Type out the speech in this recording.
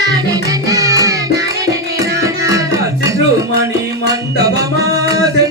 சிற்றுமணி மண்டபமா.